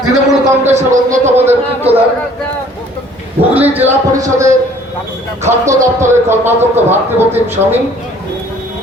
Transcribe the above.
তৃণমূল কংগ্রেসের অন্যতম নেতৃত্ব দেন হুগলি জেলা পরিষদের খাদ্য দপ্তরের কর্মাধ্যক্ষ ভাতৃপ্রতিম স্বামী।